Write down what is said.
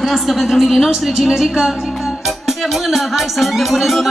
Trăiască pentru mirii noștri, generică de mână, hai să nu te puneți.